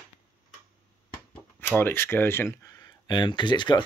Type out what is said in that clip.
Ford Excursion, because it's got a